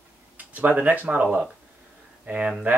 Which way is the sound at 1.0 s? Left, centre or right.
Right.